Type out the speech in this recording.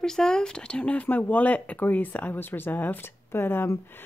Reserved? I don't know if my wallet agrees that I was reserved, but